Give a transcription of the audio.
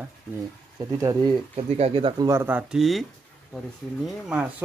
Ini. Jadi dari ketika kita keluar tadi dari sini masuk.